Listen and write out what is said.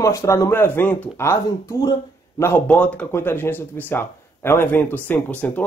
Mostrar no meu evento a aventura na robótica com inteligência artificial. É um evento 100%